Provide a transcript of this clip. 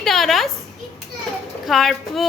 Aras? Karpuz.